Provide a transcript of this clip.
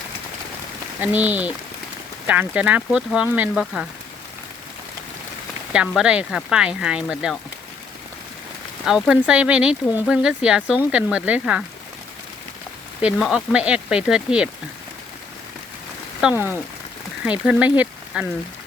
อันนี้กาญจนาโพธิ์ทองแม่นบ่ค่ะ จำบ่ได้ค่ะ ป้ายหายหมดแล้ว เอาเพิ่นใส่ไว้ในถุงเพิ่นก็เสียทรงกันหมดเลยค่ะ เป็นมาออกมาแอกไปทั่วทีป ต้องให้เพิ่นมาเฮ็ดอัน